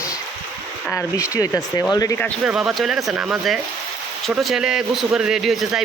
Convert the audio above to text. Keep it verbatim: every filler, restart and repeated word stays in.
আর বৃষ্টি হইতাছে অলরেডি। কাশ্মীর বাবা চলে গেছে নামাজে, ছোট ছেলে গুছু করে রেডি হয়েছে যাই।